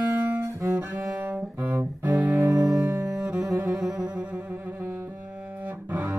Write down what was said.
(no speech)